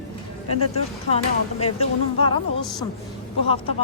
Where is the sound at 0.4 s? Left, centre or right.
Left.